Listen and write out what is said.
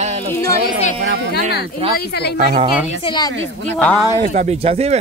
Y no dice, cama, y no dice la imagen que dice la, dijo Ah, esta bicha sí, ve.